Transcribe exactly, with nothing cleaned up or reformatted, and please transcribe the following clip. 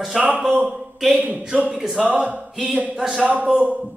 Das Shampoo gegen schuppiges Haar, hier das Shampoo.